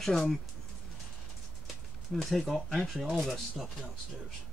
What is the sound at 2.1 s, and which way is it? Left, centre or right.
Speech, centre.